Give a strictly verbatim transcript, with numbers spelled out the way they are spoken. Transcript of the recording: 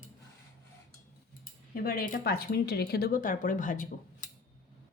এবারে এটা পাঁচ মিনিট রেখে দেবো, তারপরে ভাজবো।